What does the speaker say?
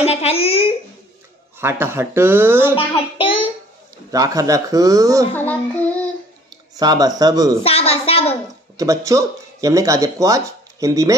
ठन। हट हट। हट। राख रख। रख। सब सब। सब सब। ओके बच्चों, ये हमने कहा आपको आज हिंदी में।